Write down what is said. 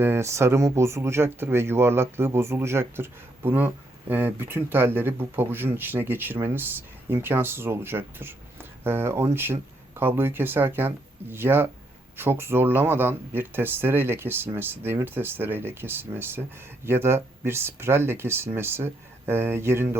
Sarımı bozulacaktır ve yuvarlaklığı bozulacaktır. Bunu bütün telleri bu pabucun içine geçirmeniz imkansız olacaktır. Onun için kabloyu keserken ya çok zorlamadan bir testereyle kesilmesi, demir testereyle kesilmesi ya da bir spiralle kesilmesi yerinde.